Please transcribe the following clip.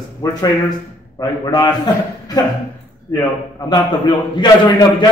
We're traders, right? We're not, you know, I'm not the real, you guys already know. You guys